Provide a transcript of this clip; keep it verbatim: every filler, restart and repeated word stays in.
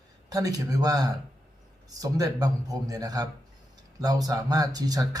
ท่านได้เขียนไว้ว่า สมเด็จบางขุนพรหมเนี่ยนะครับ เราสามารถชี้ชัด